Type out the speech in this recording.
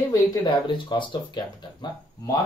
Weighted average cost of capital ನ.